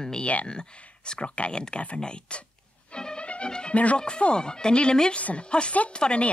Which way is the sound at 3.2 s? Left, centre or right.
Left.